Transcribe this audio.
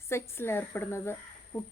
സെക്സിലേർപ്പെടുന്നത്.